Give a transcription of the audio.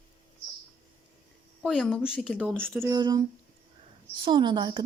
Oyamı bu şekilde oluşturuyorum. Sonra da